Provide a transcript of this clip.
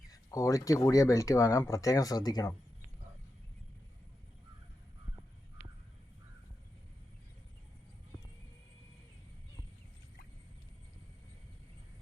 Quality കൂടിയ belt വാങ്ങാൻ പ്രത്യേകം ശ്രദ്ധിക്കണം.